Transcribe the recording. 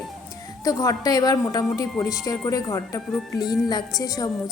তো ঘরটা এবার মোটামুটি পরিষ্কার করে ঘরটা পুরো ক্লিন লাগছে, সব।